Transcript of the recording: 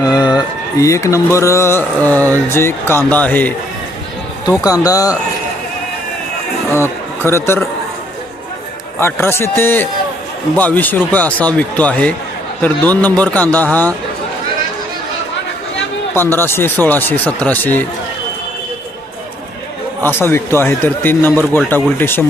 एक नंबर जे कांदा आहे तो कांदा खरं तर 1800 ते 2200 रुपये असा विकतो आहे. तर दोन नंबर कांदा हा 1500, 1600, 1700 असा विकतो आहे. तर तीन नंबर गोलटा गोलटे 100.